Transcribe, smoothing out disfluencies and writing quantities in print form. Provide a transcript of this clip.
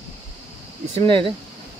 İsim neydi?